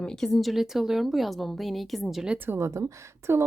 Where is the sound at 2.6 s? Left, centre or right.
Right.